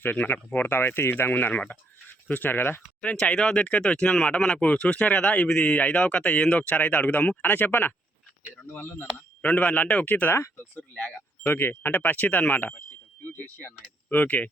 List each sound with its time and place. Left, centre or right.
0.0 s speech: left
3.0 s speech: centre
10.8 s speech: centre
11.4 s speech: left